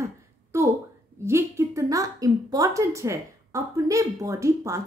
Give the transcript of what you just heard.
तो ये कितना इम्पॉर्टेंट है अपने बॉडी पार्ट।